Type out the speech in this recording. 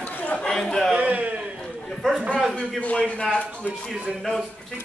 And the first prize we'll give away tonight, which is in no particular